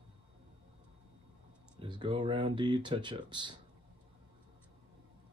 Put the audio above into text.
Just go around, do your touch-ups.